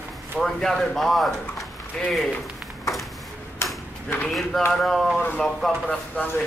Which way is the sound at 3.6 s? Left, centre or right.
Left.